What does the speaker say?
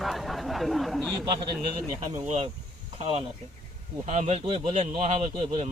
એ પાછા તારી નજરની સામે ઓળા ખાવાના છે. તું સાંભળ તોય ભલે, ન સાંભળ તોય ભલે.